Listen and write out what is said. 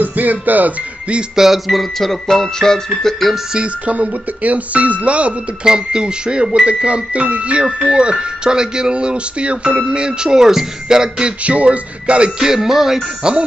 Then thugs. These thugs went to the phone trucks with the MCs coming with the MCs love with the come through share what they come through here for. Trying to get a little steer for the mentors. Gotta get yours, gotta get mine. I'm on.